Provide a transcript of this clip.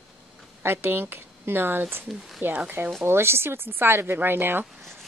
I think. No, it's, yeah, okay. Well, let's just see what's inside of it right now.